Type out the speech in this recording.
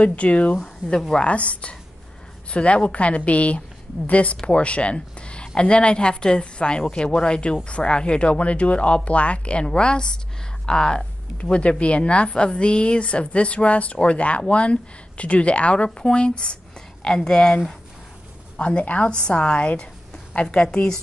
Do the rust. So that would kind of be this portion. And then I'd have to find, okay, what do I do for out here? Do I want to do it all black and rust? Would there be enough of these, of this rust or that one, to do the outer points? And then on the outside, I've got these.